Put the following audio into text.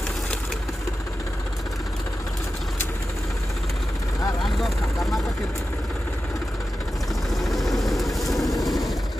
ఖతర్నాక్ వచ్చింది.